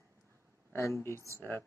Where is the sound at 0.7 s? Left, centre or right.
Left.